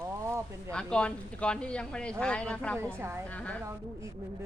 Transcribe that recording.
อ๋อเป็นแบบนี้ ก่อนที่ยังไม่ได้ใช้นะครับผม ก่อนที่ไม่ได้ใช้ อ่าฮะ แล้วเราดูอีก1 เดือน